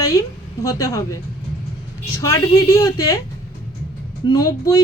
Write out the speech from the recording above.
Time হতে হবে। Short ভিডিওতে 90।